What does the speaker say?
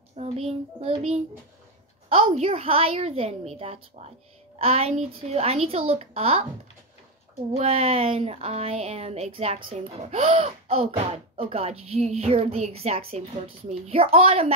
Little bean, little bean. Oh, you're higher than me. That's why. I need to look up when I am exact same course. Oh God, you're the exact same course as me. You're on a